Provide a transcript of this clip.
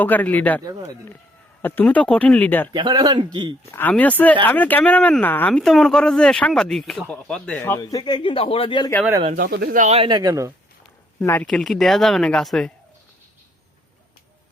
সহকারী লিডার। আর তুমি তো কঠিন লিডার। ক্যামেরাম্যান কি? আমি ক্যামেরাম্যান না, আমি তো মনে করো যে সাংবাদিক। সব থেকে কিন্তু অপরাধী হল ক্যামেরাম্যান, যত দেশে যাওয়া হয় না কেন। নারকেল কি দেয়া যাবে না গাছে?